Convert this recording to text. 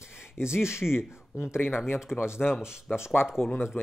Existe um treinamento que nós damos das 4 colunas do